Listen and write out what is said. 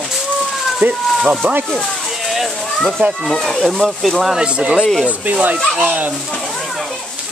A blanket? Yeah. Must have some. It must be lined with lead. It's supposed to be like.